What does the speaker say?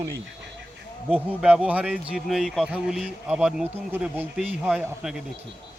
নেই। বহু ব্যবহারে জীর্ণ এই কথাগুলি আবার নতুন করে বলতেই হয় আপনাকে দেখে।